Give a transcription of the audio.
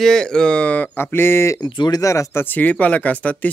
जे आपले जोडीदार असतात, शेळीपालक असतात, ते.